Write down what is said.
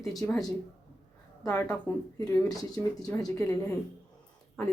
मेथीची भाजी, डाळ टाकून हिरवी मिरचीची मेथीची भाजी केलेली आहे. आणि.